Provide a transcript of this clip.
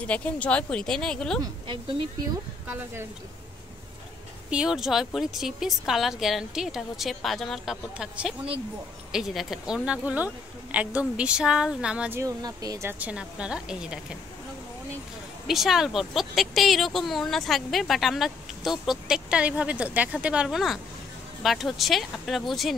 দেখেন জয়পুরি, তাই না এগুলো? একদমই pure, colour guarantee. Pure Jaipuri three piece, colour guarantee. এটা হচ্ছে পাজামার কাপড় থাকছে, অনেক বড়। এই যে দেখেন ওড়নাগুলো একদম বিশাল নামাজি ওড়না পেয়ে যাচ্ছেন আপনারা। এই যে দেখেন বিশাল বড়, প্রত্যেকটাই এরকম ওড়না থাকবে, বাট আমরা তো প্রত্যেকটা এভাবে দেখাতে পারবো না, বাট হচ্ছে আপনারা বুঝে।